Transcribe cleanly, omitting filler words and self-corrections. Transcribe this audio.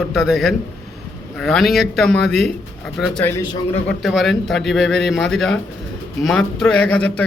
দেখেন, রানিং একটা মাদি, আপনারা চাইলেই সংগ্রহ করতে পারেন। 35-এর এই মাদিটা মাত্র 1000 টাকা।